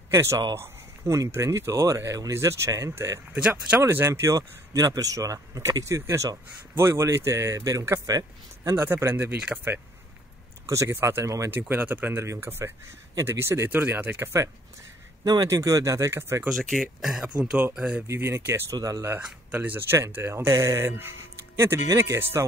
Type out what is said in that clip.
Che ne so, un imprenditore, un esercente. Facciamo l'esempio di una persona, ok? Che ne so, voi volete bere un caffè, andate a prendervi il caffè. Cosa che fate nel momento in cui andate a prendervi un caffè? Niente, vi sedete e ordinate il caffè. Nel momento in cui ordinate il caffè, cosa che appunto vi viene chiesto dall'esercente? No? Niente, vi viene chiesta